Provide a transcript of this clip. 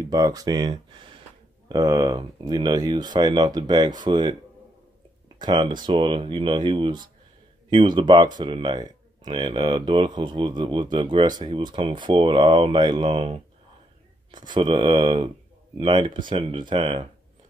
Boxed in. You know, he was fighting off the back foot, kind of, sort of. You know, he was the boxer tonight. And Dorticos was the aggressor. He was coming forward all night long for the 90% of the time.